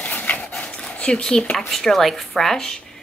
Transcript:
to keep extra like fresh.